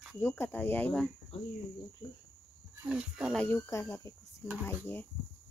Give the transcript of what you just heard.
Yuca todavía ahí va. Ahí está la yuca, es la que cocimos ayer.